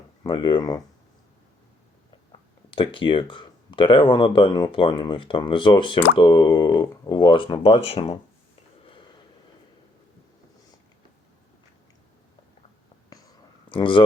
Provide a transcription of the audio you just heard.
Малюємо такі, як дерева на дальньому плані, ми їх там не зовсім уважно бачимо.